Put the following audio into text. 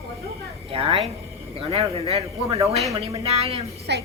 ใช่แต่ก็ได้คั่วมันดงเองมันนี่มันได้เนี่ย ใส่